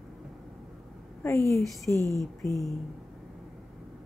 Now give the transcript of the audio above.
Are you sleepy?